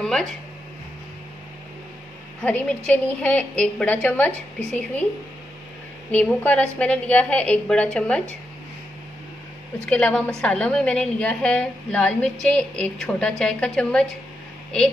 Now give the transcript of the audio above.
चम्मच, हरी मिर्चें ली हैं 1 बड़ा चम्मच पिसी हुई, नींबू का रस मैंने लिया है 1 बड़ा चम्मच। उसके अलावा मसालों में मैंने लिया है लाल मिर्चें 1 छोटा चाय का चम्मच, 1।